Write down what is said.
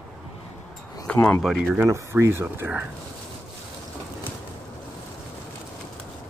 Come on, buddy, you're gonna freeze up there.